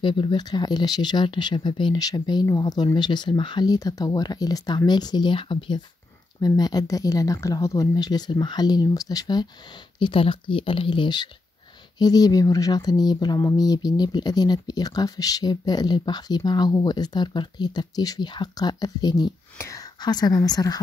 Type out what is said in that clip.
أسباب الواقعة إلى شجار نشب بين شابين وعضو المجلس المحلي تطور إلى استعمال سلاح أبيض، مما أدى إلى نقل عضو المجلس المحلي للمستشفى لتلقي العلاج. هذه بمراجعة النيابة العمومية بنابل أذنت بإيقاف الشاب للبحث معه وإصدار برقية تفتيش في حق الثاني حسب ما صرح.